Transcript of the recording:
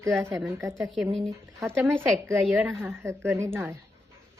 เกลือใส่มันก็จะเค็มนิดๆเขาจะไม่ใส่เกลือเยอะนะคะใส่เกลือนิดหน่อย